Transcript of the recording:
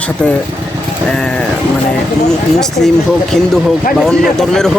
সাথে মানে মুসলিম হোক, হিন্দু হোক বা অন্য ধর্মের হোক।